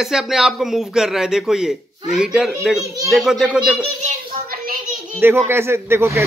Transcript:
कैसे अपने आप को मूव कर रहा है। देखो ये हीटर, देखो देखो देखो देखो देखो कैसे, देखो कैसे।